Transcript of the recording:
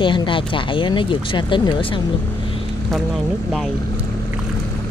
Xe Honda chạy nó vượt ra tới nửa sông luôn. Hôm nay nước đầy.